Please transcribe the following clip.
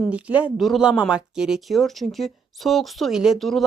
Kesinlikle durulamamak gerekiyor. Çünkü soğuk su ile